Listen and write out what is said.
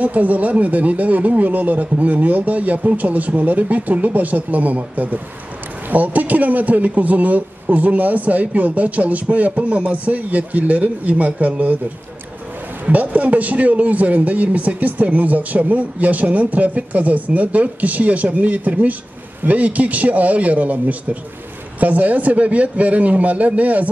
Kazalar nedeniyle ölüm yolu olarak bilinen yolda yapım çalışmaları bir türlü başlatılamamaktadır. 6 kilometrelik uzunluğa sahip yolda çalışma yapılmaması yetkililerin ihmalkarlığıdır. Batman Beşiri yolu üzerinde 28 Temmuz akşamı yaşanan trafik kazasında 4 kişi yaşamını yitirmiş ve 2 kişi ağır yaralanmıştır. Kazaya sebebiyet veren ihmaller ne yazık